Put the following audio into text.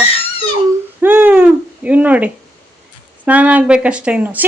ಇವ್ ನೋಡಿ, ಸ್ನಾನ ಆಗ್ಬೇಕಷ್ಟೇ ಇನ್ನು.